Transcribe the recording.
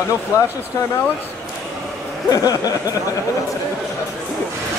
No flash this time, Alex?